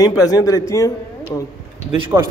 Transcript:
Pezinho direitinho. Deixa encostar.